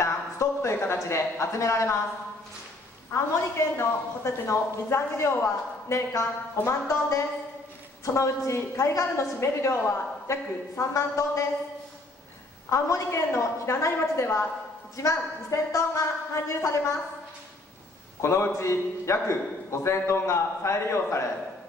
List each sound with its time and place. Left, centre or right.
0.0 s a sound: left
1.0 s a man's voice: left
3.7 s a man's voice: left
12.6 s a man's voice: left
18.2 s a man's voice: left